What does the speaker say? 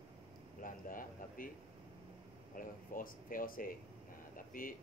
Belanda, tapi oleh VOC. Nah, tapi